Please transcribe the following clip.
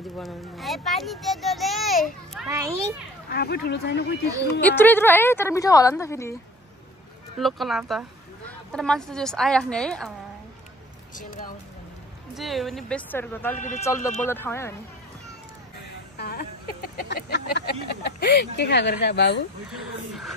आफै ठुलो छैन कोही त्यत्रो। यत्रो यत्रो है, तर मिठो होला नि त फेरि लोकल आँप त। तर मान्छे त जस आइराख्ने है। जे हो भने बेसरको त अलिकति चल्दो बल्दो ठाउँै हो नि। के खाएको रहेछ बाबु?